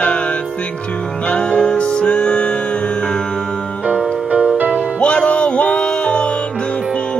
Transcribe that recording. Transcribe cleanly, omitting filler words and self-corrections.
I think to myself, what a wonderful